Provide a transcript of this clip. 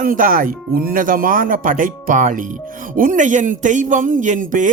தாய் உன்னதமான படைப்பாளி. உன்னை என் தெய்வம் என்பே.